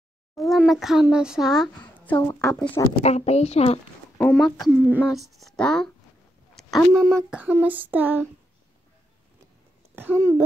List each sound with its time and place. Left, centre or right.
0.4 s speech: centre
2.1 s a woman's voice: centre
2.7 s a woman's voice: left
4.2 s speech: centre
6.5 s a sound: centre
9.9 s a sound: centre